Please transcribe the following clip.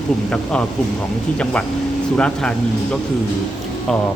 กลุ่มของที่จังหวัดสุราษฎร์ธานีก็คือ